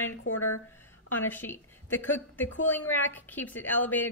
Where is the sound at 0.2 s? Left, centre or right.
Left.